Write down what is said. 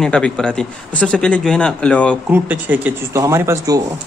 Topic पर आती है। तो सबसे पहले जो है ना क्रूड टच है क्या चीज़, तो हमारे पास जो